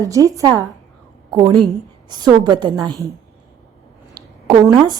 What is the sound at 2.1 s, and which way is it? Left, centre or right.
A woman's voice, centre.